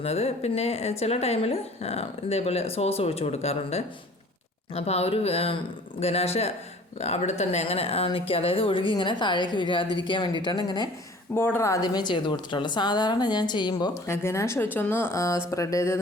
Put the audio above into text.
പിന്നെ ചില ടൈമിൽ ഇതേപോലെ സോസ് ഒഴിച്ചു കൊടുക്കാറുണ്ട്. അപ്പോൾ ആ ഒരു ഗനാഷ് അവിടെ തന്നെ അങ്ങനെ നിൽക്കുക, അതായത് ഒഴുകി ഇങ്ങനെ താഴേക്ക് വീഴാതിരിക്കാൻ വേണ്ടിയിട്ടാണ് ഇങ്ങനെ ബോർഡർ ആദ്യമേ ചെയ്ത് കൊടുത്തിട്ടുള്ളത്. സാധാരണ ഞാൻ ചെയ്യുമ്പോൾ ഗനാഷ് വെച്ചൊന്ന് സ്പ്രെഡ് ചെയ്തതിന്.